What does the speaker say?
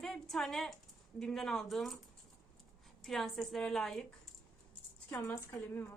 Bir tane BİM'den aldığım prenseslere layık tükenmez kalemim var.